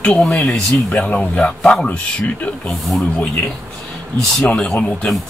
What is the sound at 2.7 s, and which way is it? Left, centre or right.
Speech, centre.